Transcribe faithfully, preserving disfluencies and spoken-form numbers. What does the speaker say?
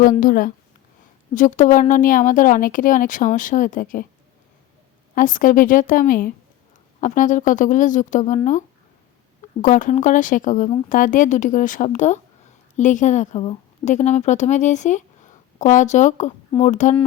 বন্ধুরা, যুক্তবর্ণ নিয়ে আমাদের অনেকেরই অনেক সমস্যা হয়ে থাকে। আজকের ভিডিওতে আমি আপনাদের কতগুলো যুক্তবর্ণ গঠন করা শেখাবো এবং তা দিয়ে দুটি করে শব্দ লিখে দেখাবো। দেখুন, আমি প্রথমে দিয়েছি ক যোগ মূর্ধন্য।